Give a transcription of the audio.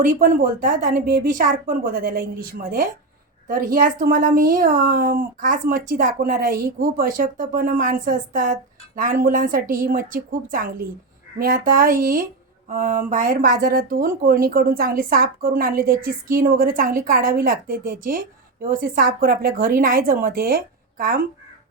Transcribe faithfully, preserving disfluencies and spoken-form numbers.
पण बोलतात आणि बेबी शार्क पण बोलतात त्याला इंग्लिशमध्ये. तर ही आज तुम्हाला मी खास मच्छी दाखवणार आहे. ही खूप अशक्त पण माणसं असतात, लहान मुलांसाठी ही मच्छी खूप चांगली. मी आता ही बाहेर बाजारातून कोळणीकडून चांगली साफ करून आणली. त्याची स्किन वगैरे चांगली काढावी लागते, त्याची व्यवस्थित साफ करून. आपल्या घरी नाही जमत हे काम.